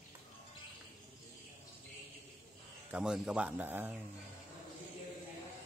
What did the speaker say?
Cảm ơn các bạn đã.